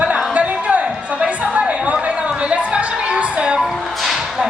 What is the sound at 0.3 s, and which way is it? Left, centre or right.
Music, right.